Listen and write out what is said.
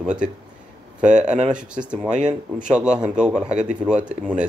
اوتوماتيك. فأنا ماشي ب system معين، وان شاء الله هنجاوب على الحاجات دي في الوقت المناسب.